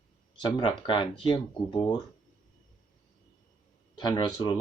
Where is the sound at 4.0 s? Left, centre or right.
Centre.